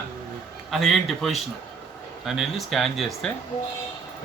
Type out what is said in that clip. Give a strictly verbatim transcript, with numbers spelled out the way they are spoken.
అది ఏంటి పొజిషన్ అని వెళ్ళి స్కాన్ చేస్తే.